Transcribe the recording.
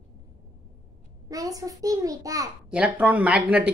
Minus 15 meter. Electron magnetic.